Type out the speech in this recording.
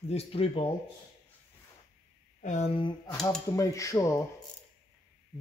These three bolts, and I have to make sure.